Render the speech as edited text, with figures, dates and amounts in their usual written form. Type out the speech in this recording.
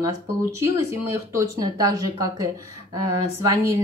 У нас получилось, и мы их точно так же, как и с ванильным.